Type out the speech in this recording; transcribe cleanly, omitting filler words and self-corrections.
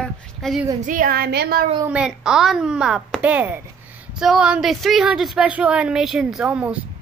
As you can see, I'm in my room and on my bed. So, the 300 special animation is almost